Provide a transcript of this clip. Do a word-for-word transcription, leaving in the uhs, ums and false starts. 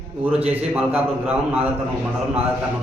ఊరు వచ్చేసి మల్కాపురం గ్రామం, నాగర్ కర్నూలు మండలం, నాగర్ కర్నూలు.